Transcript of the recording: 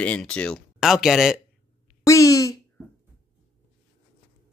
Into. I'll get it. Whee!